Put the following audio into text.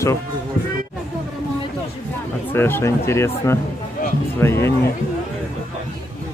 А це що інтересно, воєнні.